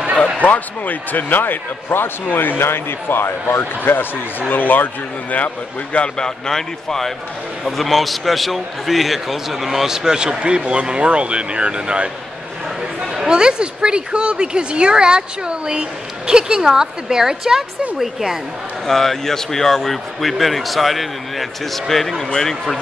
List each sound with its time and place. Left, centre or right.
0.4 s speech: left
2.6 s speech: left
4.5 s speech: left
6.1 s a man's voice: centre; by 12.1 s right
13.0 s a sound: centre
13.3 s a woman's voice: right
18.9 s speech: centre